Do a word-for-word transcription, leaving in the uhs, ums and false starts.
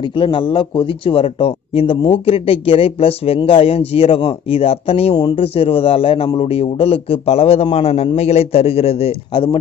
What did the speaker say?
வரைக்கும் நல்லா கொதிச்சு வரட்டும். இந்த மூக்கிரட்டை கீரை ப்ளஸ் வெங்காயம், ஜீரகம் இது அத்தனையும் ஒன்று சேருவதால் நம்மளுடைய உடலுக்கு பலவிதமான நன்மைகளை தருகிறது. அது மட்டும்.